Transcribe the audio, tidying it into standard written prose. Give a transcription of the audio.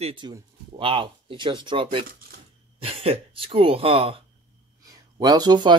Stay tuned. Wow, it just dropped it. It's cool, huh? Well, so far